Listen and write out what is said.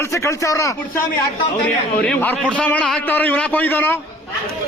ಕಳ್ಸಿ ಕಳ್ಸಿ ಅವ್ರ. ಅವ್ರ ಪುಡ್ಸಾಮಣ ಹಾಕ್ತಾವ್ರ, ಇವ್ನ ಹೋಗಿದಾನೋ.